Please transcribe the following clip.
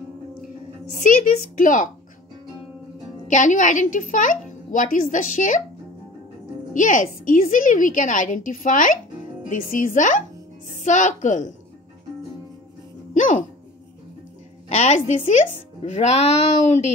See this clock. Can you identify what is the shape? Yes, easily we can identify this is a circle. No, as this is round.